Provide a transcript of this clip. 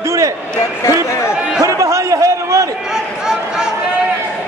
Do that. Put it behind your head and run it.